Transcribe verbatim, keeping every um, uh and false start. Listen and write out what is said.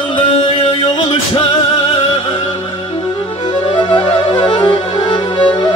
Yolu düşer.